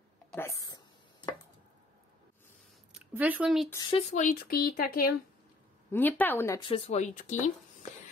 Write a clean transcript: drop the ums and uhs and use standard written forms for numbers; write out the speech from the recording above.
Bez. Wyszły mi 3 słoiczki, takie niepełne 3 słoiczki.